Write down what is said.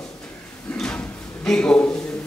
Dico,